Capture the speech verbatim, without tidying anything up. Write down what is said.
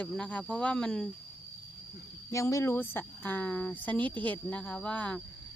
นะคะ เพราะว่ามัน ยังไม่รู้สอ่าชนิดเห็ดนะคะว่า